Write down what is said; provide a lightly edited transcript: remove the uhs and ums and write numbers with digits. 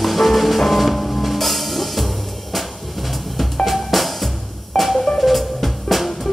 (no speech)